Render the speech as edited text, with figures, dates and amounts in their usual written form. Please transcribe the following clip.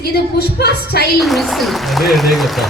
இது Pushpa style miss. அடே அடேங்கப்பா.